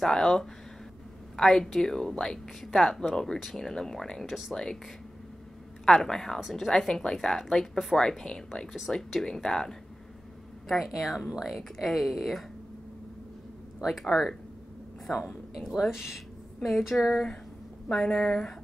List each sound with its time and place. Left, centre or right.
0.0 s speech: centre
5.9 s speech: centre
10.7 s speech: centre
13.8 s speech: centre
15.5 s speech: centre